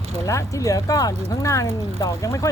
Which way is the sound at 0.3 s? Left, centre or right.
Left.